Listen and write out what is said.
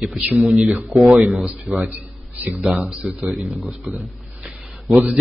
И почему нелегко ему воспевать всегда святое имя Господа. Вот здесь.